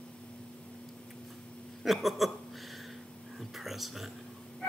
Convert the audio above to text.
The president.